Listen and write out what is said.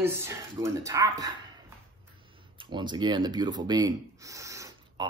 Go in the top. Once again, the beautiful bean.